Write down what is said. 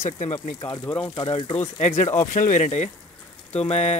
सकते हैं मैं अपनी कार धो रहा हूँ, Tata Altroz XZ optional variant है ये। तो मैं